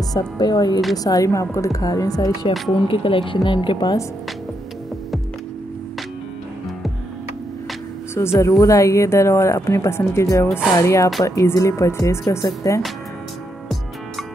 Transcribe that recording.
सब पे। और ये जो साड़ी मैं आपको दिखा रही हूँ सारी शेफून की कलेक्शन है इनके पास। सो ज़रूर आइए इधर और अपनी पसंद की जो है वो साड़ी आप इजीली परचेज़ कर सकते हैं।